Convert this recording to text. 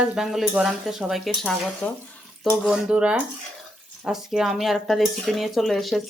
Bengali গরানতে সবাইকে স্বাগত। তো বন্ধুরা, আজকে আমি আর একটা রেসিপি নিয়ে চলে এসেছি।